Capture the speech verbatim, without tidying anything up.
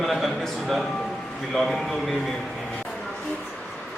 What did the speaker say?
ఏమైనా కనిపిస్తుందా మీ లాగిన్లో? మీ మీ- మీ-